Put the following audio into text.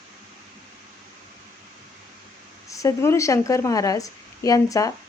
सद्गुरू शंकर महाराज यांचा.